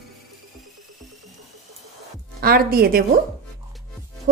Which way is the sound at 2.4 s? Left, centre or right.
Right.